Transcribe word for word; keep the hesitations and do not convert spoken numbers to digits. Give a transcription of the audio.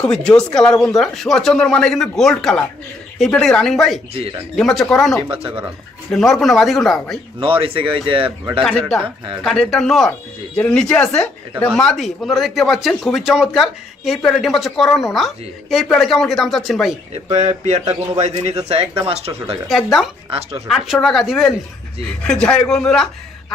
খুবই জোস কালার বন্ধুরা, সোয়াচন্দন মানে কিন্তু গোল্ড কালার। এই পেটা কি রানিং ভাই? জি, রানিং। ডিম বাচ্চা করানো? ডিম বাচ্চা করানো। এটা নর কোনটা মাদি কোনটা ভাই? নর হইছে গিয়ে ওই যে কাঠেরটা। হ্যাঁ, কাঠেরটা নর, জি। যেটা নিচে আছে এটা মাদি। বন্ধুরা দেখতে পাচ্ছেন খুবই চমৎকার। এই পেয়ারটা ডিম বাচ্চা করানো না? জি। এই পেয়ারটা কেমন কি দাম চাচ্ছেন ভাই? এই পেয়ারটা কোনো ভাই যদি নিতে চায় একদম আটশো টাকা। একদম আটশো। আটশো টাকা দিবেন? জি। যাই হোক বন্ধুরা।